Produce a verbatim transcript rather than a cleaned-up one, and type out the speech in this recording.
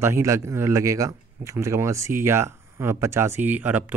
ही लग, लगेगा, कम से कम अस्सी या पचासी अरब तो।